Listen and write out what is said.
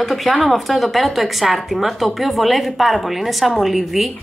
Το πιάνω με αυτό εδώ πέρα το εξάρτημα, το οποίο βολεύει πάρα πολύ, είναι σαν μολύβι.